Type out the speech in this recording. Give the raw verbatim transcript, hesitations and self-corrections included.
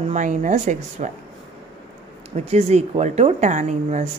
Minus xy, which is equal to tan inverse.